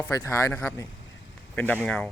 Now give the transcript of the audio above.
ไฟท้ายนะครับนี่ เป็นดำเงา